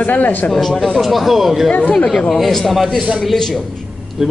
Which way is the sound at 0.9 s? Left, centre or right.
Centre.